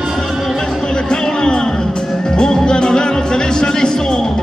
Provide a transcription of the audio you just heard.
El momento de jaula, un ganadero que dice listo.